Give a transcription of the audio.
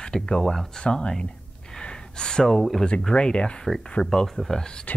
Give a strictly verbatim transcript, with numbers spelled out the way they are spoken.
To go outside. So it was a great effort for both of us to.